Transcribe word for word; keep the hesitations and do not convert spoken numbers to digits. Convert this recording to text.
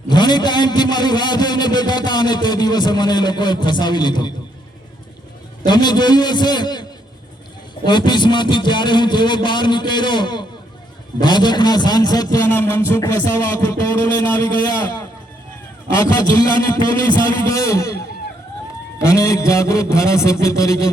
ઘણી ટાઈમથી મારી રાહ જોઈને બેઠા હતા અને તે દિવસે મને એ લોકોએ ફસાવી લીધો. તમે જોયું હશે, ઓફિસમાંથી જ્યારે હું જેવો બહાર નીકળ્યો, ભાજપના સાંસદ ત્યાંના મનસુખ વસાવા આખું ટોળું લઈને આવી ગયા, આખા જિલ્લાની પોલીસ આવી ગઈ અને એક જાગૃત ધારાસભ્ય તરીકે.